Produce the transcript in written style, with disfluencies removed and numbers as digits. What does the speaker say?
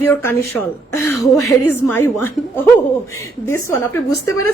Your kanishol. Where is my one? Oh, this one. আপনি বুঝতে পেরেছেন?